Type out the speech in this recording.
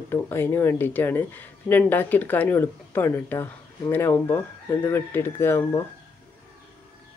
കിട്ടും. അതിന് വേണ്ടിയിട്ടാണ്. പിന്നെ ഉണ്ടാക്കിയെടുക്കാനും എളുപ്പമാണ് കേട്ടോ. അങ്ങനെ ആകുമ്പോൾ ഇത് വെട്ടിയെടുക്കുക ആകുമ്പോൾ.